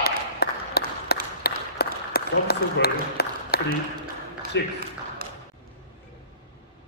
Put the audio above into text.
Service over 3-6.